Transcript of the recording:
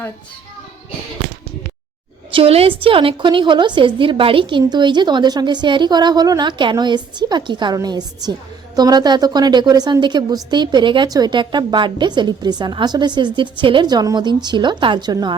চলে এসেছি, অনেকক্ষণই হলো শেষদির বাড়ি, কিন্তু এই যে তোমাদের সঙ্গে শেয়ারই করা হলো না কেন এসছি বা কী কারণে এসছি। তোমরা তো এতক্ষণে ডেকোরেশন দেখে বুঝতেই পেরে গেছো এটা একটা বার্থডে সেলিব্রেশন। আসলে শেষদির ছেলের জন্মদিন ছিল, তার জন্য।